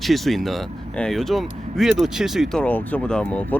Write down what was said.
칠 수 있는, 예, 요즘 위에도 칠 수 있도록 전부 다 뭐.